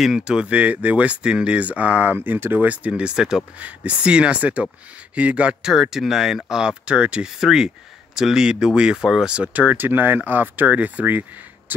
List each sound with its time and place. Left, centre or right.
0.2 s speech: centre; by 2.7 s right
2.7 s speech: right
3.5 s speech: right
5.6 s speech: centre
6.9 s speech: right